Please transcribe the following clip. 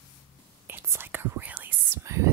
It's like a really smooth.